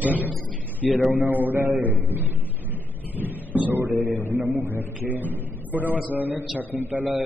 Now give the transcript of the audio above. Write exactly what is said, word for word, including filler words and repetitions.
Y era una obra de, sobre una mujer que, obra basada en el Shakuntala.